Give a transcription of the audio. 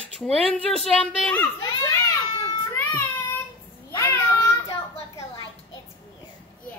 Twins or something? Yes, we're twins. Yeah. I know we don't look alike. It's weird. Yeah.